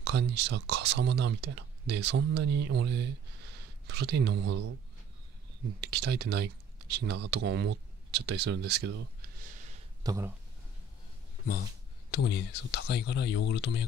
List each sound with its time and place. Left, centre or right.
0.0 s speech: right
5.8 s speech: right
9.4 s a sound: right
10.0 s speech: centre
12.1 s speech: left